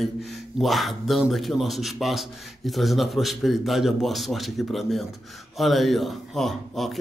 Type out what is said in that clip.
Guardando aqui o nosso espaço e trazendo a prosperidade e a boa sorte aqui para dentro. Olha aí, ó, ó, ó.